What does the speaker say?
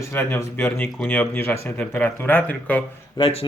Bezpośrednio w zbiorniku nie obniża się temperatura, tylko leci.